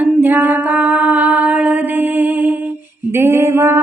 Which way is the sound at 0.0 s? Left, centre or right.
Right.